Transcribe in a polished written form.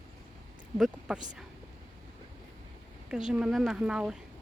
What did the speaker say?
Викупався. Каже, мене нагнали.